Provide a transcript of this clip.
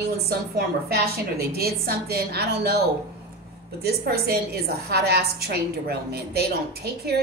You in some form or fashion, or they did something. I don't know. But this person is a hot-ass train derailment. They don't take care